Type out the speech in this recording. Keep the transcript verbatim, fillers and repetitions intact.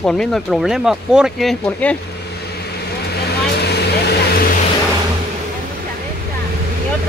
Por mí no hay problema. ¿Por qué? ¿Por qué? Porque no hay venta. Hay mucha venta. Y otro.